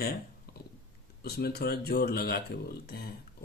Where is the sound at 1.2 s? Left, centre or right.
Left.